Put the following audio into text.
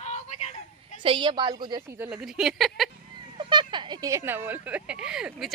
सही है, बाल को जैसी तो लग रही है। ये ना बोल रहे।